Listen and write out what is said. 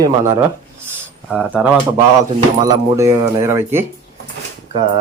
అన్నారు. తర్వాత బావాల్సింది మళ్ళీ 3:20కి. ఇంకా.